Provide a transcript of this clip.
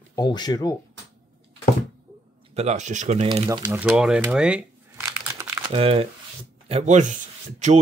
all she wrote. But that's just going to end up in a drawer anyway. It was Joe.